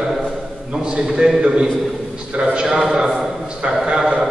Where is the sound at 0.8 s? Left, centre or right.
Right.